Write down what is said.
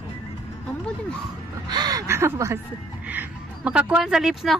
Ambo din mo. Bas. Makakuan sa lips na.